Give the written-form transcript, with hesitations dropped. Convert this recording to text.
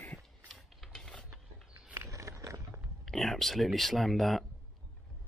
Yeah, absolutely slammed that.